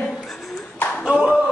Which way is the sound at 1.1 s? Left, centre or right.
Centre.